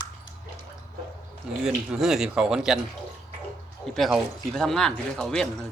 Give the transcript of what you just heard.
มื้ออื่นมื้อฮื้อสิเข้าขอนแก่น สิไปทำงาน สิไปเข้าเวร